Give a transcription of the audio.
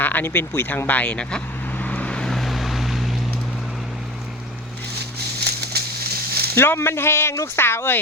อันนี้เป็นปุ๋ยทางใบนะคะ ลมมันแฮงลูกสาวเอ้ย